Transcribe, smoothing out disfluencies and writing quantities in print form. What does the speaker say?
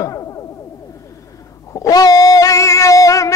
وای.